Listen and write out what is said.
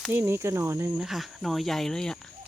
นี่ก็หน่อหนึ่งนะคะ หน่อใหญ่เลยอะ